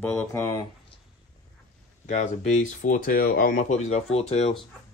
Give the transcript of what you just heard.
Bolo clone. Guy's a beast. Full tail. All of my puppies got full tails.